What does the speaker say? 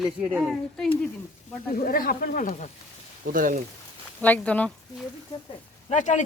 লাগতো না।